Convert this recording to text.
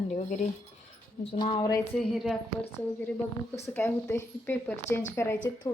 भांडे वगैरे अजून आवरायचं, हे रॅकवरचं वगैरे बघू कसं काय होतंय. पेपर चेंज करायचे. थोडं.